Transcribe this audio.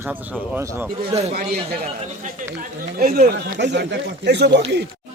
এই যে এইসব।